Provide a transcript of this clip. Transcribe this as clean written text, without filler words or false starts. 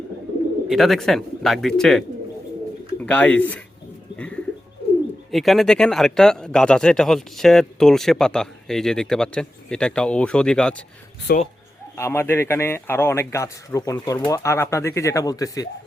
এটা দেখছেন ডাক দিচ্ছে গাইস। এখানে দেখেন আরেকটা গাছ আছে, এটা হচ্ছে তুলসী পাতা। এই যে দেখতে পাচ্ছেন, এটা একটা ঔষধি গাছ। সো আমাদের এখানে আরো অনেক গাছ রোপণ করব। আর আপনাদেরকে যেটা বলতেছি,